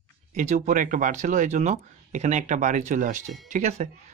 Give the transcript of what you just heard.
এই যে উপরে একটা বার ছিল, এই জন্য এখানে একটা বারই চলে আসছে, ঠিক আছে।